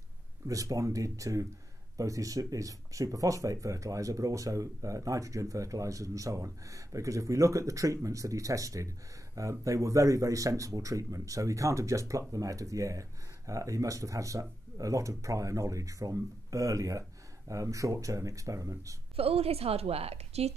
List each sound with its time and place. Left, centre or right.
0.5 s speech: right